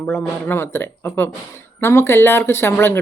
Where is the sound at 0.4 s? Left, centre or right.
Left.